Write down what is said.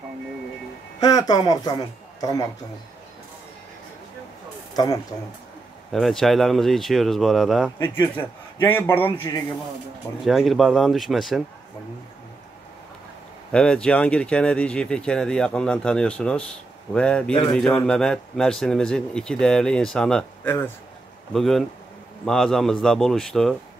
He tamam abi tamam. Tamam abi tamam. Tamam tamam. Evet, çaylarımızı içiyoruz bu arada. Ne diyorsun? Cihangir bardağını düşecek ya. Bardağını Cihangir bardağın düşmesin. Evet, Cihangir Kennedy, Jiffy Kennedy yakından tanıyorsunuz. Ve 1 milyon Mehmet Mersin'imizin iki değerli insanı. Evet. Bugün mağazamızda buluştu.